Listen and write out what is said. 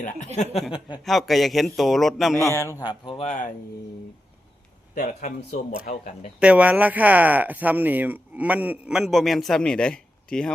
ล่ะ เฮาก็อยากเห็นโตรถนำเนาะ แม่นครับ เพราะว่าแต่ละคันมันส้มบ่เท่ากันเด้ แต่ว่าราคาส่ำนี่มันบ่แม่นส่ำนี่เด้ที่เฮา